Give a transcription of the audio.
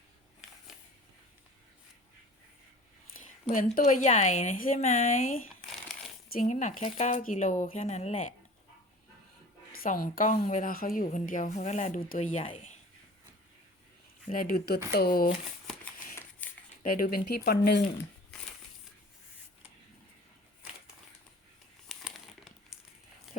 เหมือนตัวใหญ่ใช่ไหม จริงก็หนักแค่9 กิโลแค่นั้นแหละ ส่องกล้องเวลาเขาอยู่คนเดียวเขาก็แลดูตัวใหญ่ แลดูตัวโต แลดูเป็นพี่ป.1